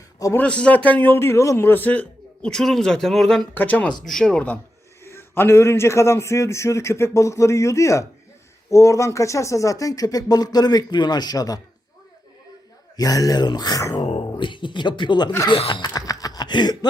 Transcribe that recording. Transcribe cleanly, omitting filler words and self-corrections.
Burası zaten yol değil oğlum. Burası uçurum zaten. Oradan kaçamaz. Düşer oradan. Hani örümcek adam suya düşüyordu. Köpek balıkları yiyordu ya. O oradan kaçarsa zaten köpek balıkları bekliyor onu aşağıda. Yerler onu. Yapıyorlar diye.